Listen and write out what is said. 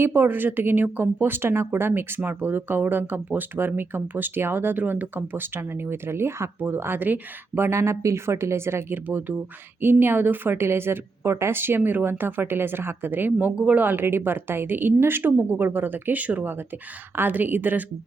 Tea powder ಜೊತೆಗೆ ನೀವು ಕಂಪೋಸ್ಟನ್ನು ಕೂಡ ಮಿಕ್ಸ್ ಮಾಡ್ಬೋದು. ಕೌಡಂಗ್ compost, vermi compost, ಯಾವುದಾದ್ರೂ ಒಂದು ಕಂಪೋಸ್ಟನ್ನು ನೀವು ಇದರಲ್ಲಿ ಹಾಕ್ಬೋದು. ಆದರೆ ಬನಾನಾ ಪಿಲ್ ಫರ್ಟಿಲೈಸರ್ ಆಗಿರ್ಬೋದು, ಇನ್ಯಾವುದೋ ಫರ್ಟಿಲೈಸರ್, ಪೊಟ್ಯಾಷಿಯಮ್ ಇರುವಂಥ ಫರ್ಟಿಲೈಸರ್ ಹಾಕಿದ್ರೆ ಮೊಗ್ಗುಗಳು ಆಲ್ರೆಡಿ ಬರ್ತಾ ಇದೆ, ಇನ್ನಷ್ಟು ಮೊಗ್ಗುಗಳು ಬರೋದಕ್ಕೆ ಶುರುವಾಗುತ್ತೆ. ಆದರೆ ಇದರ